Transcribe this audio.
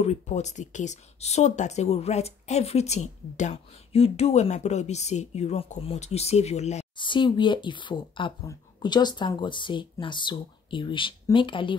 Report the case so that they will write everything down. You do well, my brother, be say you run comot, you save your life. See where e for happen. We just thank God say na so e reach. Make I leave.